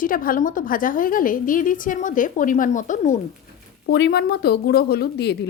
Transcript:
এটা ভালো মতো ভাজা হয়ে গেলে দিয়ে দিচ্ছি এর মধ্যে পরিমাণ মতো নুন, পরিমাণ মতো গুঁড়ো হলুদ দিয়ে দিলাম।